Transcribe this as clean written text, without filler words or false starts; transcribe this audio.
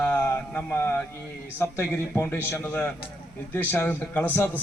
ನಮ್ಮ ಈ ಸಪ್ತಗಿರಿ ಫೌಂಡೇಶನ್ದ ನಿರ್ದೇಶಕ ಕಳಸದ.